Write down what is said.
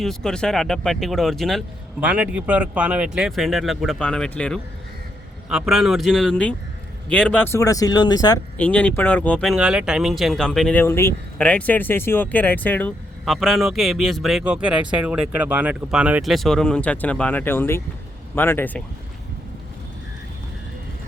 చూసుకోరు సార్. అడ్డపట్టి కూడా ఒరిజినల్. బానట్కి ఇప్పటివరకు పాన పెట్టలే, ఫెండర్లకు కూడా పాన పెట్టలేరు. అప్రాన్ ఒరిజినల్ ఉంది. గేర్ బాక్స్ కూడా సిల్ ఉంది సార్. ఇంజన్ ఇప్పటివరకు ఓపెన్ కాలే. టైమింగ్ చైన్ కంపెనీదే ఉంది. Right side chassis okay, right side apron okay, ABS brake okay. Right side కూడా ఎక్కడ బానట్కు పాన పెట్టలే. షోరూమ్ నుంచి వచ్చిన బానటే ఉంది. బానట్ వేసాయి.